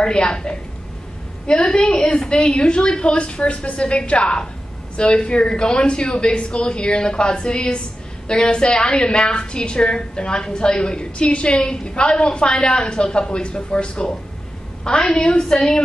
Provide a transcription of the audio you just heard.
Already out there. The other thing is they usually post for a specific job. So if you're going to a big school here in the Quad Cities, they're going to say, I need a math teacher. They're not going to tell you what you're teaching. You probably won't find out until a couple weeks before school. I knew sending a